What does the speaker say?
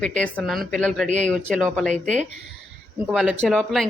పెట్టేస్తున్నాను. పిల్లలు రెడీ అయ్యి వచ్చే లోపల అయితే, ఇంకా వాళ్ళు వచ్చే లోపల.